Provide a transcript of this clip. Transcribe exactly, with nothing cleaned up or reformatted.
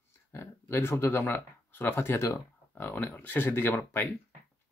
হ্যাঁ, গায়রু শব্দটা আমরা সূরা ফাতিহাতে অনেক শেষের দিকে আমরা পাই।